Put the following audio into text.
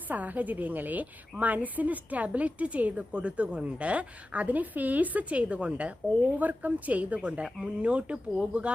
സാഹചര്യങ്ങളെ മനസ്സിന് സ്റ്റെബിലിറ്റി ചെയ്ത് കൊടുത്തുകൊണ്ട്, അതിനെ ഫേസ് ചെയ്തുകൊണ്ട്, ഓവർകം ചെയ്തുകൊണ്ട് മുന്നോട്ട് പോകുക.